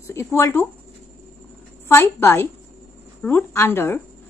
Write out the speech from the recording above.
So equal to 5 by root under.